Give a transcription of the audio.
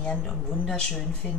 Und wunderschön finde.